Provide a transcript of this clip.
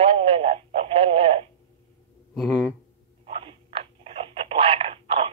1 minute. 1 minute. Mm-hmm. The black.